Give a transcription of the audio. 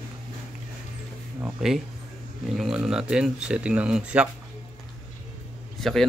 Okay. Yan yung ano natin, setting ng shock. Shock yan.